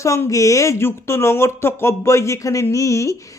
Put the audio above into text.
সঙ্গে যুক্ত নঙর্থক অব্যয় যেখানে নি।